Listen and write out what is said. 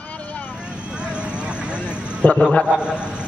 Shatrughan.